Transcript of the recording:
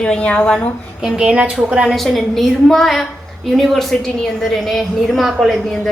અહીંયા આવવાનો, કેમ કે એના છોકરાને છે ને નિરમા યુનિવર્સિટીની અંદર, એને નિરમા કોલેજની અંદર.